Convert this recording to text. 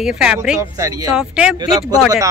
ये fabric soft है with border.